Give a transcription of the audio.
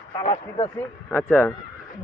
তালাশ নিতেছি। আচ্ছা।